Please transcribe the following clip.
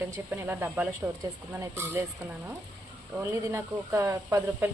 అని చెప్పి ఇలా డబ్బాలో స్టోర్ చేసుకున్నాను. అయితే ఇందులో వేసుకున్నాను. ఓన్లీ ఇది నాకు ఒక 10 రూపాయలు.